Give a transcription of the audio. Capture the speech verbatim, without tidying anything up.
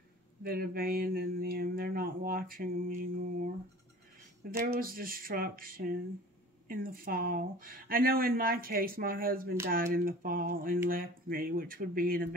that abandoned them. They're not watching them anymore. But there was destruction in the fall. I know in my case, my husband died in the fall and left me, which would be an